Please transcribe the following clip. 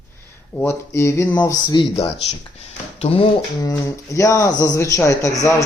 От, і він мав свій датчик. Тому я зазвичай так завжди.